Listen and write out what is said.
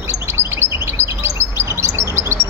(no speech)